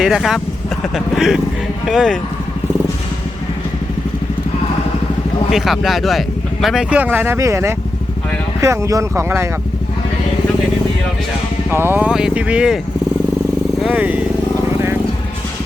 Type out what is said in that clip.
ดีนะครับ เฮ้ย พี่ขับได้ด้วย มันเป็นเครื่องอะไรนะพี่อันนี้ อะไรนะ เครื่องยนต์ของอะไรครับ เครื่อง ATV เรานี่แหละ อ๋อ ATV เฮ้ย ของรถแดง